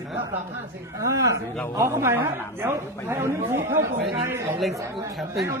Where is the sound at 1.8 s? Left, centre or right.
Right.